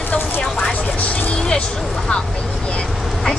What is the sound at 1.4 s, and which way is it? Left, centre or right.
Speech, centre.